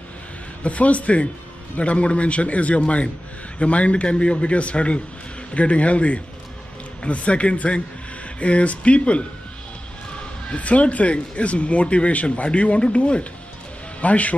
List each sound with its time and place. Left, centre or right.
0.7 s a man's voice: left
10.4 s speech: left